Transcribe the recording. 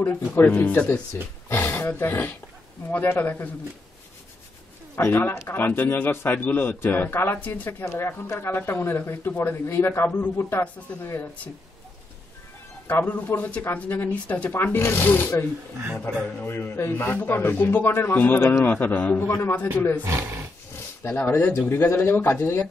উপরের পিকটাতে এসছে। এবার দেখো মজাটা দেখো শুধু। আর কাঞ্চনজঙ্ঘার সাইড গুলো হচ্ছে। কালার চেঞ্জটা খেয়াল রাখো, এখনকার কালারটা মনে রাখো, একটু পরে দেখবে। এইবার কাবরুর উপরটা আস্তে আস্তে হয়ে যাচ্ছে। কাবরুর উপর হচ্ছে কাঞ্চনজঙ্ঘার নিচটা হচ্ছে পান্ডিমের এই কুম্ভকর্ণের মাথাটা, কুম্ভকর্ণের মাথায় চলে এসেছে। তাহলে আমরা যাই যোগরিকা চলে যাবো, কাঞ্চনজঙ্ঘা।